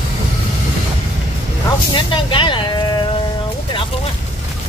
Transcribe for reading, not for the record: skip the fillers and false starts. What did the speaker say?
Không, nhánh đó cái là quất cái đọt luôn á.